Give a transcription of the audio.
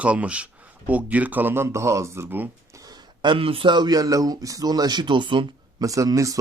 Kalmış. O geri kalandan daha azdır bu. En müsaviyen lehu, siz onunla eşit olsun. Mesela nisf.